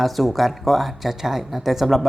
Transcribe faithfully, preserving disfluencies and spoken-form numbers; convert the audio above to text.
สู่กันก็อาจจะใช่นะแต่สำหรับ